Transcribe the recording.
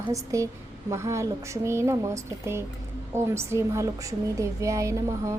हस्ते महालक्ष्मी नमस्तुते. ओम श्री महालक्ष्मी देव्याय नमः.